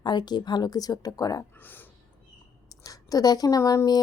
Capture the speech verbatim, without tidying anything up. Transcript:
আর কি ভালো কিছু একটা করা। তো দেখেন আমার মেয়ে।